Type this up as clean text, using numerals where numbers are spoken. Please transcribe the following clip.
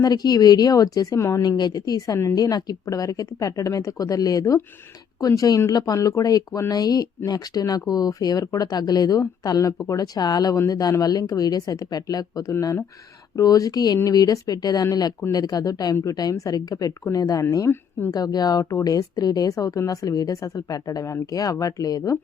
అందరికీ ఈ వీడియో వచ్చేసి మార్నింగ్ అయితే తీసానండి. నాకు ఇప్పటి వరకు అయితే పెట్టడం అయితే కుదరలేదు. కొంచెం ఇంట్లో పనులు కూడా ఎక్కువ ఉన్నాయి. నెక్స్ట్ నాకు ఫీవర్ కూడా తగ్గలేదు, తలనొప్పి కూడా చాలా ఉంది. దానివల్ల ఇంకా వీడియోస్ అయితే పెట్టలేకపోతున్నాను. రోజుకి ఎన్ని వీడియోస్ పెట్టేదాన్ని లెక్క ఉండేది కాదు, time to time సరిగ్గా పెట్టుకునేదాన్ని. ఇంకా 2 డేస్ 3 డేస్ అవుతుంది అసలు వీడియోస్ అసలు పెట్టడానికి అవ్వట్లేదు.